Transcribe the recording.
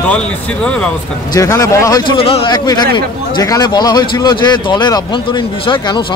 দল নিশ্চিতভাবে ব্যবস্থা নেবে। যেখানে বলা হয়েছিল, দাদা এক মিনিট, এক মিনিট, যেখানে বলা হয়েছিল যে দলের অভ্যন্তরীণ বিষয় কেন।